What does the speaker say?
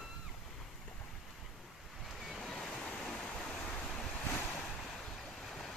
(no speech)